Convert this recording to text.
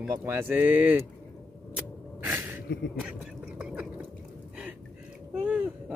Mok masih.